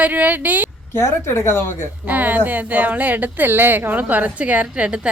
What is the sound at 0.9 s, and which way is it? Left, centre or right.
Speech, left.